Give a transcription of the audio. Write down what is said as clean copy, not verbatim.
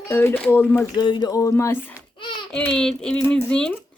Öyle olmaz, öyle olmaz. Evet, evimizin.